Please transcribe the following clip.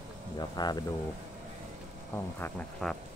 เดี๋ยวพาไปดู ห้องพักนะครับ